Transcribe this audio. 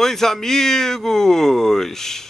Amigos!